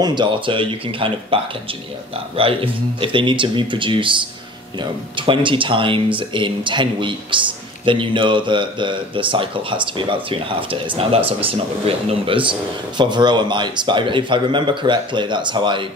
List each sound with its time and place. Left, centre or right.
0.0 s speech: centre